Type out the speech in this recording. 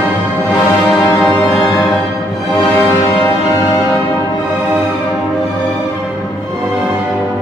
(no speech)